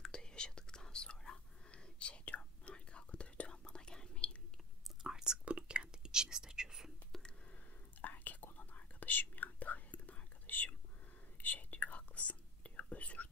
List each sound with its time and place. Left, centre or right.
0.0 s whispering: centre
4.8 s whispering: centre
5.4 s whispering: right
8.0 s whispering: left